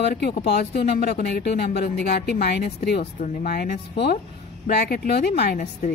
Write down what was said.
వరకు ఒక positive number, ఒక నెగిటివ్ నెంబర్ ఉంది కాబట్టి -3 వస్తుంది. -4 బ్రాకెట్లోది -3.